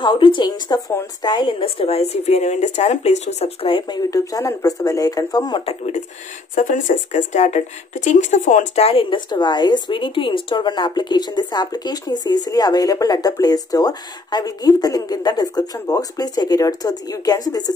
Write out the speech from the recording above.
How to change the font style in this device. If you are new in this channel, please do subscribe my YouTube channel and press the bell icon for more tech videos. So friends, let's get started. To change the font style in this device, we need to install one application. This application is easily available at the Play Store. I will give the link in the description box. Please check it out. So you can see this is